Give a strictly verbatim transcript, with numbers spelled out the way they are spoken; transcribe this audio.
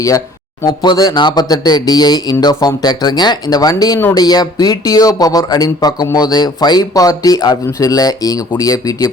முப்பது நாற்பத்தெட்டு டிஐ இண்டோஃபார்ம் டிராக்டருங்க. இந்த வண்டியினுடைய பிடிஓ பவர் அப்படின்னு பார்க்கும்போது five forty RPM ஸ்பீடில் இயங்கக்கூடிய பிடிஓ.